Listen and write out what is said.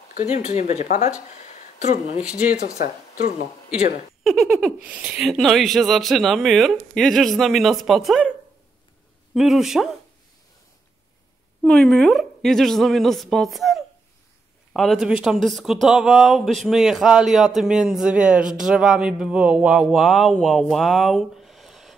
Tylko nie wiem, czy nie będzie padać. Trudno, niech się dzieje co chce. Trudno, idziemy. No i się zaczyna, Mir. Jedziesz z nami na spacer? Mirusia? Mój Mir? Jedziesz z nami na spacer? Ale ty byś tam dyskutował, byśmy jechali, a ty między, wiesz, drzewami by było wow, wow, wow, wow.